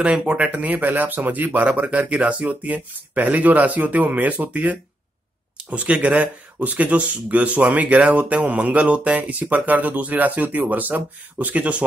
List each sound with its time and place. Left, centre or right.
0.0 s speech: right